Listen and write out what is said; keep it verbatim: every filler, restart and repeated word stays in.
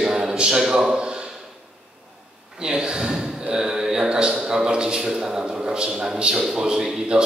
Najlepszego. Niech e, jakaś taka bardziej świetlana droga przed nami się otworzy i do.